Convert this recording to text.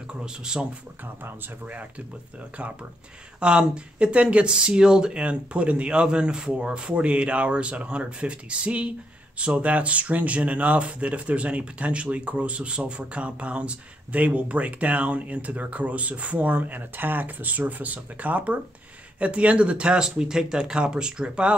The corrosive sulfur compounds have reacted with the copper. It then gets sealed and put in the oven for 48 hours at 150 C. So that's stringent enough that if there's any potentially corrosive sulfur compounds, they will break down into their corrosive form and attack the surface of the copper. At the end of the test, we take that copper strip out.